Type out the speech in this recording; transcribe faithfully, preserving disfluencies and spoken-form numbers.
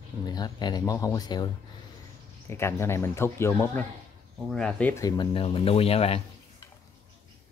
Mình hết cây này mốt không có sẹo luôn. Cái cành chỗ này mình thúc vô mốt đó, mốt ra tiếp thì mình mình nuôi nha các bạn.